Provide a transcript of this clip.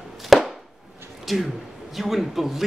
Dude, you wouldn't believe.